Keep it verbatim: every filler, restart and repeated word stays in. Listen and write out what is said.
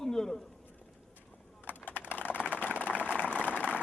Diyorum.